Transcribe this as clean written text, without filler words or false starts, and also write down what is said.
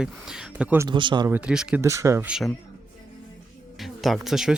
Також двошаровий, трішки дешевше. Так, це щось.